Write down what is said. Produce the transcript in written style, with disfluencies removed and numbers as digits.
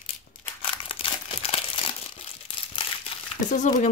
Es ist übrigens